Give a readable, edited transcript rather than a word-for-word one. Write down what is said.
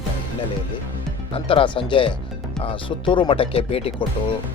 ಹಿನ್ನೆಲೆಯಲ್ಲಿ ನಂತರ ಸಂಜೆ ಸುತ್ತೂರು ಮಠಕ್ಕೆ ಭೇಟಿ ಕೊಟ್ಟು.